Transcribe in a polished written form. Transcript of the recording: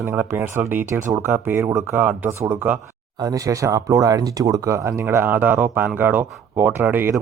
നിങ്ങളുടെ personal details കൊടുക്കുക, പേര് കൊടുക്കുക, അഡ്രസ്സ് കൊടുക്കുക. അതിനുശേഷം അപ്ലോഡ് ഐഡൻറ്റിറ്റി കൊടുക്കുക. അത് നിങ്ങളുടെ ആധാറോ പാൻ കാർഡോ വോട്ടർ ഐഡിയോ ഏത്.